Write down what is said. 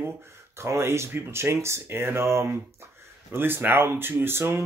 Calling Asian people chinks, and releasing an album too soon.